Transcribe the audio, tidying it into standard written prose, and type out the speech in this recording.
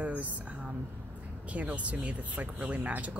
Those candles to me that's like really magical.